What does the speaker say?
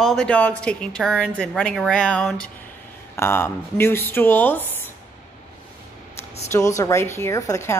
All the dogs taking turns and running around. New stools. Stools are right here for the